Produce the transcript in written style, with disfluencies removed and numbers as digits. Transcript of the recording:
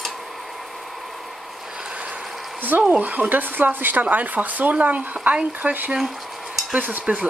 So, und das lasse ich dann einfach so lang einköcheln, bis es ein bisschen